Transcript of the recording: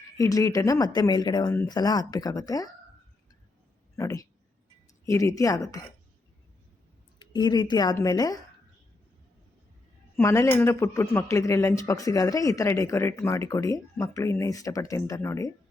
ಇಡ್ಲಿ ಹಿಟ್ಟನ್ನು ಮತ್ತೆ ಮೇಲ್ಗಡೆ ಒಂದು ಸಲ ಹಾಕಬೇಕಾಗುತ್ತೆ. ನೋಡಿ, ಈ ರೀತಿ ಆಗುತ್ತೆ. ಈ ರೀತಿ ಆದಮೇಲೆ ಮನೇಲಿ ಏನಾದರೂ ಪುಟ್ಟ ಪುಟ್ಟ ಮಕ್ಕಳಿದ್ರೆ ಲಂಚ್ ಬಾಕ್ಸಿಗಾದರೆ ಈ ಥರ ಡೆಕೋರೇಟ್ ಮಾಡಿ ಕೊಡಿ, ಮಕ್ಕಳು ಇನ್ನೂ ಇಷ್ಟಪಟ್ಟು ತಿಂತಾರೆ ನೋಡಿ.